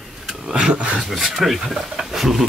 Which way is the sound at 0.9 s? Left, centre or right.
Centre.